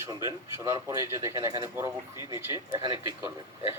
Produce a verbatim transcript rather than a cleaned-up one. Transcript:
শুনবেন। শোনার পরে এই যে দেখেন এখানে পরবর্তী নিচে, এখানে ক্লিক করবেন।